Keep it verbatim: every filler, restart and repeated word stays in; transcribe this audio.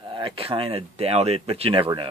I kinda doubt it, but you never know.